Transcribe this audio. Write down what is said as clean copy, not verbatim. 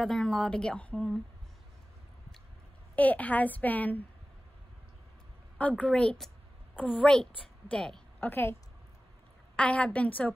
Brother-in-law to get home. It has been a great, great day, okay? I have been so